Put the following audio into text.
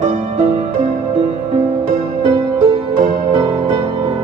(no speech)